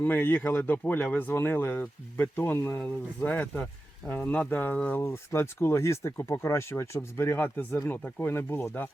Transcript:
Ми їхали до поля, ви дзвонили, бетон, за це, треба складську логістику покращувати, щоб зберігати зерно. Такого не було, да?